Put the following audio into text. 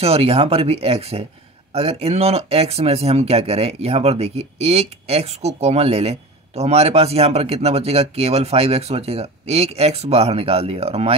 और यहाँ पर भी x है। अगर इन दोनों x में से हम क्या करें, यहाँ पर देखिए एक x को कॉमन ले लें तो हमारे पास यहाँ पर कितना बचेगा, केवल 5x बचेगा। एक x बाहर निकाल दिया और।